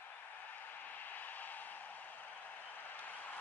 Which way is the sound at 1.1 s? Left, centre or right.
Left.